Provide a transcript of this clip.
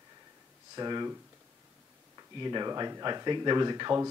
So, you know, I think there was a